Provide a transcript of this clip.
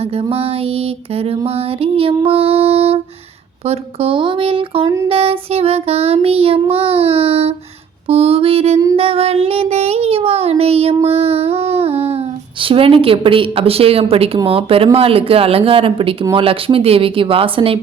மகமாயி கருமாரியம்மா, பொற்கோவில் கொண்ட சிவகாமியம்மா, பூவிருந்த வள்ளி தெய்வானையம்மா. சிவனுக்கு எப்படி அபிஷேகம் பிடிக்குமோ, பெருமாளுக்கு அலங்காரம் பிடிக்குமோ, லக்ஷ்மி தேவிக்கு வாசனை.